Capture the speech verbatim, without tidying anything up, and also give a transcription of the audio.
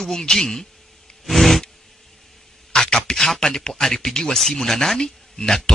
Wong Jing akapi, hapa ndipo alipigiwa simu na nani? Na.